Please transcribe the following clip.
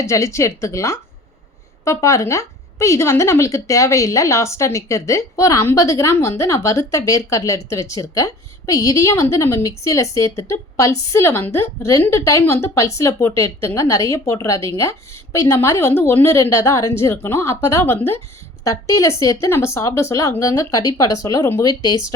ஜலிச்சு எடுத்துக்கலாம். இப்போ பாருங்கள், இப்போ இது வந்து நம்மளுக்கு தேவையில்லை, லாஸ்ட்டாக நிற்கிறது. இப்போ ஒரு 50 கிராம் வந்து நான் வறுத்த வேர்க்கடலை எடுத்து வச்சுருக்கேன். இப்போ இதையும் வந்து நம்ம மிக்சியில் சேர்த்துட்டு பல்ஸில் வந்து 2 டைம் வந்து பல்ஸில் போட்டு எடுத்துங்க, நிறைய போட்டுறாதீங்க. இப்போ இந்த மாதிரி வந்து 1 2 தான் அரைஞ்சிருக்கணும். அப்போ தான் வந்து தட்டியில் சேர்த்து நம்ம சாப்பிட சொல்ல அங்கங்கே கடிப்பட சொல்ல ரொம்பவே டேஸ்ட்டாக.